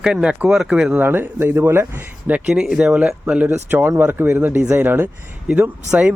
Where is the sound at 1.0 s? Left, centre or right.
Right.